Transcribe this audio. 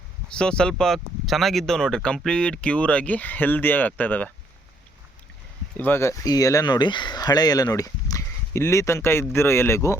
So ಸ್ವಲ್ಪ ಚೆನ್ನಾಗಿದ್ದವು ನೋಡಿರಿ, complete ಕ್ಯೂರಾಗಿ ಹೆಲ್ದಿಯಾಗಿ ಆಗ್ತಾಯಿದ್ದಾವೆ. ಇವಾಗ ಈ ಎಲೆ ನೋಡಿ, ಹಳೆ ಎಲೆ ನೋಡಿ, ಇಲ್ಲಿ ತನಕ ಇದ್ದಿರೋ ಎಲೆಗೂ.